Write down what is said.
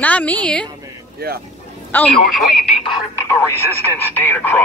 Not me. Yeah. Oh. So if we decrypt a resistance data.